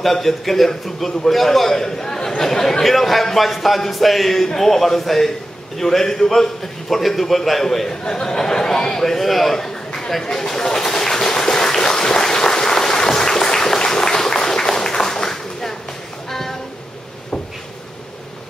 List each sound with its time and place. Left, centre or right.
0.0 s a man's voice: centre
2.8 s a man's voice: centre
9.0 s a man's voice: centre
10.3 s a sound: centre